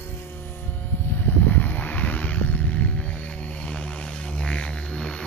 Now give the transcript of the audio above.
(no speech)